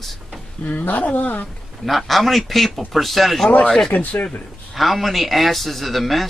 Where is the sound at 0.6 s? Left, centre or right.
Left.